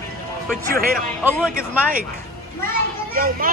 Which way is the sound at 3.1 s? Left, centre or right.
Right.